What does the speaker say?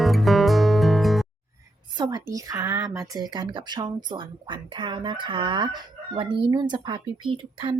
สวัสดีค่ะ มาเจอกันกับช่องสวนขวัญข้าวนะคะ วันนี้นุ่นจะพาพี่ๆทุกท่าน